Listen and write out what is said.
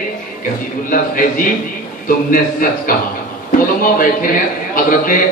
कि हबीबुल्लाह फैजी तुमने सच कहा। उलमा बैठे हैं, हजरत।